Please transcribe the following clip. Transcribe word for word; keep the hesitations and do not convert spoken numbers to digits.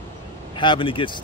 Having to get